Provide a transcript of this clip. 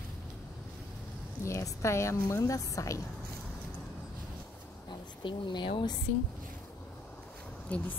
E esta é a Mandaçaia. Elas têm um mel assim, delicioso.